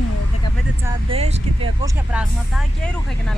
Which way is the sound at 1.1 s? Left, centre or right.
Centre.